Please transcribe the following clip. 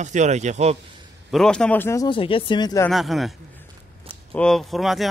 Ixtiyor aka. Xo'p, bir boshdan boshlaymiz aka, sementlar narxini. Xo'p, hurmatli.